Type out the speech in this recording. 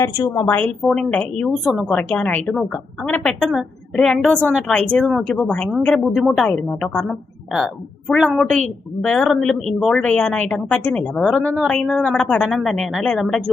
വിചാരിച്ചു മൊബൈൽ ഫോണിന്റെ യൂസ് ഒന്ന് കുറയ്ക്കാനായിട്ട് നോക്കാം. അങ്ങനെ പെട്ടെന്ന് ഒരു 2 ദിവസം ഒന്ന് ട്രൈ ചെയ്ത് നോക്കിയപ്പോൾ ഭയങ്കര ബുദ്ധിമുട്ടായിരുന്നു കേട്ടോ. കാരണം ഫുൾ അങ്ങോട്ട് വേറൊന്നിലും ഇൻവോൾവ് ചെയ്യാനായിട്ട് അങ്ങ് പറ്റുന്നില്ല. വേറൊന്നെന്ന് പറയുന്നത് നമ്മുടെ പഠനം തന്നെയാണ് അല്ലേ, നമ്മുടെ.